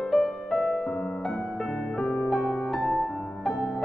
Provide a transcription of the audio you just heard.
(no speech)